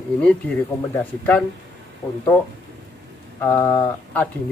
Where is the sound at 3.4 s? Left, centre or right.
Centre.